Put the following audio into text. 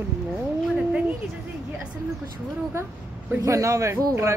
आपको लगता नहीं कि जैसे ये असल में कुछ और होगा और ये बना हुआ है, वो हुआ।